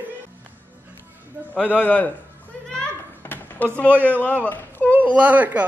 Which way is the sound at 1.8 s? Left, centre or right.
Centre.